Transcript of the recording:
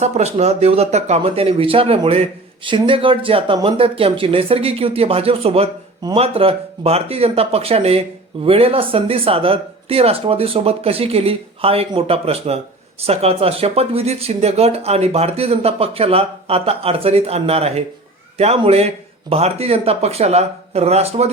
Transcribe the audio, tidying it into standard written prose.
प्रश्न देवदत्त कामत यांनी विचारल्यामुळे शिंदे गट जे आता म्हणतात की आमची नैसर्गिक युती आहे भाजपसोबत, मात्र भारतीय जनता पक्षाने वेळेला संधी साधत ती राष्ट्रवादीसोबत कशी केली हा एक मोठा प्रश्न. सकाळचा शपथविधीत शिंदे गट आणि भारतीय जनता पक्षाला आता अडचणीत आणणार आहे. त्यामुळे भारतीय जनता पक्षाला राष्ट्रवादी.